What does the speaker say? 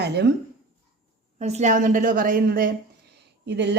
മനസ്സിലാവുന്നുണ്ടല്ലോ പറയുന്നത്? ഇതെല്ലാം.